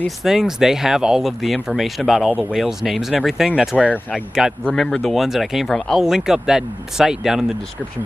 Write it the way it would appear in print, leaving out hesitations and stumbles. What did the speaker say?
These things, they have all of the information about all the whales' names and everything. That's where I remembered the ones that I came from. I'll link up that site down in the description.